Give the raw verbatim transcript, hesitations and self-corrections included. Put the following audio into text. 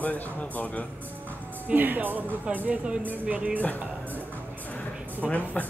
Ich habe eine Sorge. Mir ist ja auch aufgefallen, jedes Mal, wenn du mit mir redest. Vorhin.